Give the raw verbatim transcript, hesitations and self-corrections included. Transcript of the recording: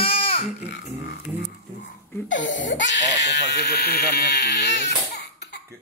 Ó, tô fazendo gotejamento nele.